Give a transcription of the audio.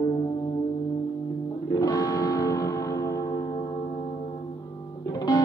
(no speech)